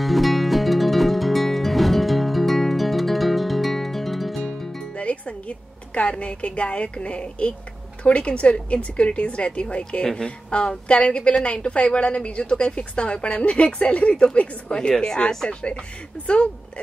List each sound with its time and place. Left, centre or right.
0.0 s music: centre
4.9 s a sound: left
8.0 s a woman's voice: left